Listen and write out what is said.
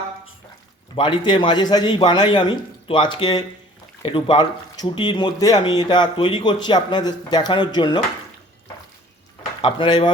বাড়িতে মাঝে সাঝেই বানাই আমি, তো আজকে একটু ছুটির মধ্যে আমি এটা তৈরি করছি আপনাদের দেখানোর জন্য। আপনারা এভাবে।